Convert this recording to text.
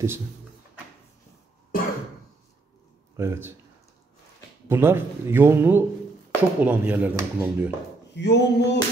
Evet. Bunlar yoğunluğu çok olan yerlerde mi kullanılıyor? Yoğunluğu.